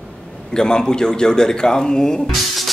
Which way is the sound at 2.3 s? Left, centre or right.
Centre.